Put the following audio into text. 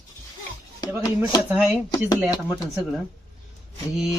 हे बघा, हे मिठाचं आहे, शिजलंय आता मटण सगळं. तर ही.